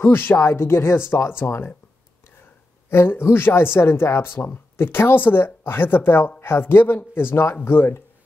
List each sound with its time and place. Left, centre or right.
0.0 s speech: left
2.9 s speech: left